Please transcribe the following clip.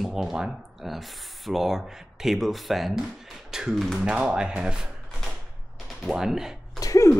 Small one, floor table fan, to now I have 1, 2.